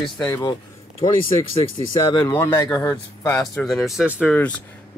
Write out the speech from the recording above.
Stable, 2667, 1 megahertz faster than her sisters.